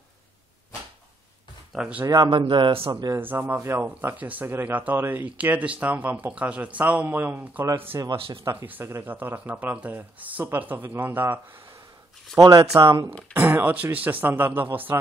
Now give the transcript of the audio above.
Także ja będę sobie zamawiał takie segregatory i kiedyś tam Wam pokażę całą moją kolekcję właśnie w takich segregatorach. Naprawdę super to wygląda. Polecam. Oczywiście standardowo